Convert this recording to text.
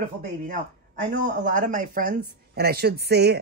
Beautiful baby. Now, I know a lot of my friends, and I should say,